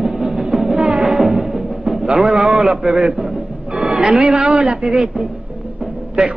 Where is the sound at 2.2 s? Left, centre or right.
Right.